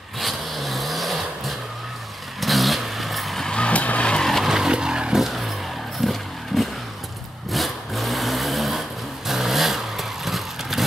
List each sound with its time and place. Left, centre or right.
0.2 s vehicle: centre
3.4 s vehicle: centre
4.3 s vehicle: centre
4.6 s vehicle: centre
5.2 s vehicle: centre